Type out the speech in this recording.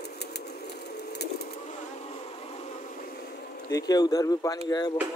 देखिए उधर भी पानी गया है।